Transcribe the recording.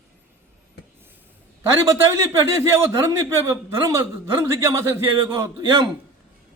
તારી બતાવેલી પેઢીથી આવ્યો, ધર્મની ધર્મ જગ્યામાંથી આવ્યો એમ.